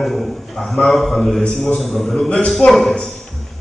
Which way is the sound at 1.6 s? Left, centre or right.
Centre.